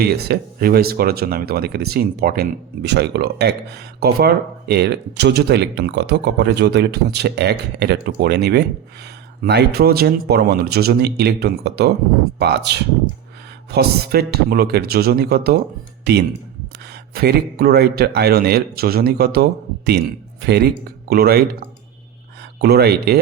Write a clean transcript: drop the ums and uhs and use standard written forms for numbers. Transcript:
গেছে, রিভাইজ করার জন্য আমি তোমাদেরকে দিচ্ছি ইম্পর্টেন্ট বিষয়গুলো। 1, কপার এর যোজ্যতা ইলেকট্রন কত? কপারের যোজ্যতা ইলেকট্রন হচ্ছে 1, এটা একটু পড়ে নিবে। নাইট্রোজেন পরমাণুর যোজনী ইলেকট্রন কত? 5। ফসফেট মূলকের যোজনী কত? 3। ফেরিক ক্লোরাইড আয়রনের যোজনী কত? 3। ফেরিক ক্লোরাইডে